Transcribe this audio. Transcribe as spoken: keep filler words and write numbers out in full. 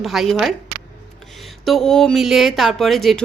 ভাই হয়, তো ও মিলে তারপরে জেঠু।